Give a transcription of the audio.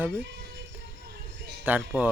হবে। তারপর।